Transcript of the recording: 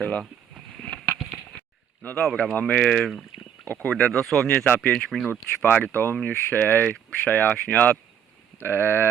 Tyle. No dobra, mamy, o kurde, dosłownie za 5 minut czwartą, już się przejaśnia.